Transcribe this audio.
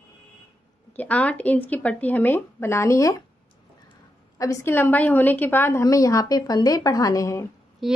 देखिए 8 इंच की पट्टी हमें बनानी है। अब इसकी लंबाई होने के बाद हमें यहाँ पे फंदे बढ़ाने हैं। ये।